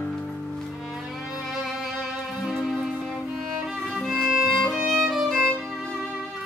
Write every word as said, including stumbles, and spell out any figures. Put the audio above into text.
(no speech)